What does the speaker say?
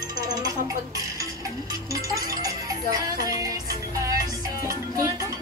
Para makapag gawa kami ng ano. Kita?